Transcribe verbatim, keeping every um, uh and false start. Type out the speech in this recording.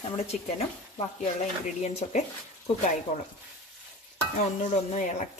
നമ്മുടെ ചിക്കനും ബാക്കിയുള്ള ഇൻഗ്രീഡിയൻസൊക്കെ കുക്കായിക്കോളും. ഞാൻ ഒന്നുകൂടെ ഒന്ന് ഇളക്കി.